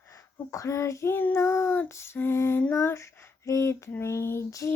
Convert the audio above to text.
Україна — це наш рідний дім.